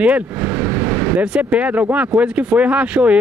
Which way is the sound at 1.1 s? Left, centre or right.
Right.